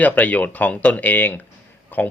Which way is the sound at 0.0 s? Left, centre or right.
Left.